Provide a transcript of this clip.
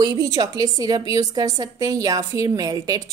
कोई भी chocolate syrup use कर सकते हैं या फिर मेल्टेड।